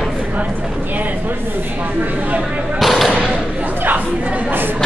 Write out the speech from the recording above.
Yes.